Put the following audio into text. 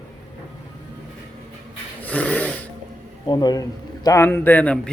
오늘 딴 데는.